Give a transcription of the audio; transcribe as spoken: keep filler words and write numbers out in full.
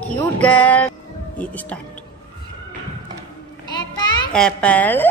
Cute girl. ये start. Apple. Apple.